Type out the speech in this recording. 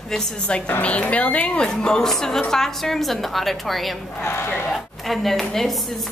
This is like the main building with most of the classrooms and the auditorium cafeteria. And then this is